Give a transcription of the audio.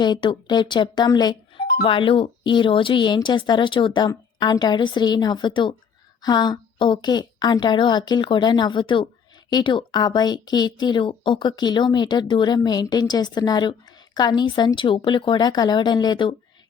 చేయొద్దు, రేపు చెప్తాంలే. వాళ్ళు ఈరోజు ఏం చేస్తారో చూద్దాం అంటాడు శ్రీ నవ్వుతూ. హా ఓకే అంటాడు అఖిల్ కూడా నవ్వుతూ. ఇటు అభయ్ కీర్తిలు 1 కిలోమీటర్ దూరం మెయింటైన్ చేస్తున్నారు. కనీసం చూపులు కూడా కలవడం లేదు.